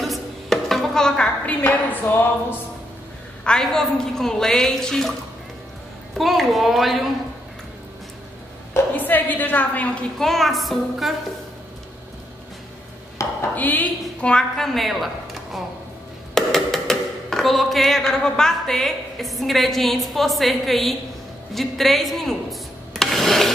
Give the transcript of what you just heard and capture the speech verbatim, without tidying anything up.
Então eu vou colocar primeiro os ovos, aí vou vir aqui com o leite, com o óleo. Em seguida eu já venho aqui com o açúcar e com a canela, ó. Coloquei, agora eu vou bater esses ingredientes por cerca aí de três minutos.